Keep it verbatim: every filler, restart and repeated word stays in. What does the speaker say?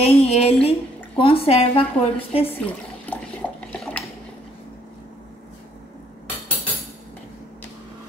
Ele conserva a cor dos tecidos.